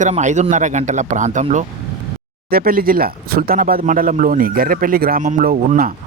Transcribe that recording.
5:30 గంటల ప్రాంతంలో పెద్దపల్లి జిల్లా సుల్తానాబాద్ మండలంలోని గర్రెపల్లి గ్రామంలో ఉన్న